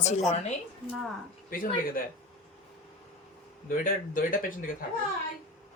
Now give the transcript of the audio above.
ছিলাম। না। পেছন দিকে দেয় দড়িটা, দড়িটা পেছন দিকে থাকে।